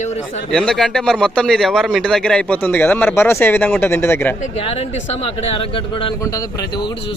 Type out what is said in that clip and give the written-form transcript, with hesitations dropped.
ఎందుకంటే మరి మొత్తం నీది వ్యవహారం ఇంటి దగ్గర అయిపోతుంది కదా, మరి భరోసా ఏ విధంగా ఉంటుంది ఇంటి దగ్గర? అంటే గ్యారంటీ ఇస్తాము, అక్కడే అరగట్టుకోవడానికి ఉంటుంది, ప్రతి ఒక్కటి.